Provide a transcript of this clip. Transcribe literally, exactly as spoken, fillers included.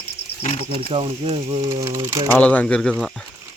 இந்த பக்கம் இருக்கா அவனுக்கு? அவ்வளோதான், இங்கே இருக்கிறது தான்.